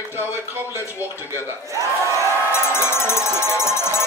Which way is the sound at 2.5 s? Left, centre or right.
Left.